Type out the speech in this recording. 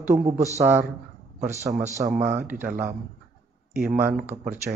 Tumbuh besar bersama-sama di dalam iman kepercayaan.